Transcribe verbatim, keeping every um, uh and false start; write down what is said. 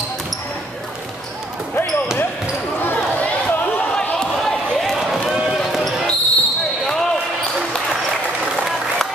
There you go, Liv.